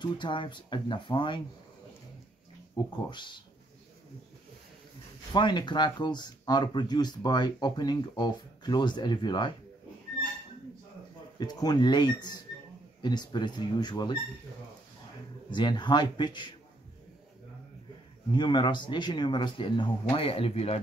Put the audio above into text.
Two types عندنا، fine و coarse. Fine crackles are produced by opening of closed alveoli. تكون late inspiratory usually. زين، high pitch، numerous. ليش numerous؟ لأنه هواية alveoli.